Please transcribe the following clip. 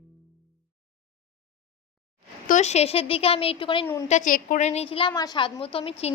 তো শেষের দিকে আমি একটুখানি নুনটা চেক করে নিয়েছিলাম আর স্বাদ মতো আমি চিনি।